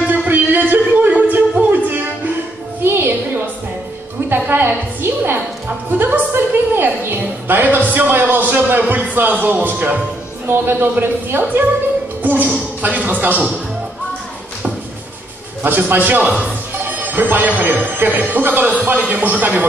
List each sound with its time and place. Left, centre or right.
0.3 s music: right
2.8 s music: right
4.3 s a woman's voice: right
5.9 s music: right
7.4 s speech: right
10.4 s a woman's voice: right
12.2 s a sound: right
12.8 s speech: right
15.6 s speech: right